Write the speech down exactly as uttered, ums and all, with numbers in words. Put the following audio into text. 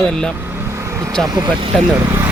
എല്ലാം ഈ ചപ്പ് പെട്ടെന്ന് എടുക്കും.